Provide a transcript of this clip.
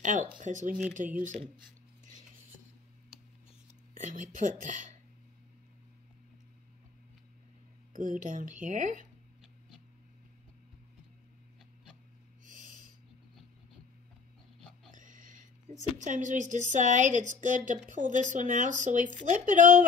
Out because we need to use them. And we put the glue down here. And sometimes we decide it's good to pull this one out, so we flip it over.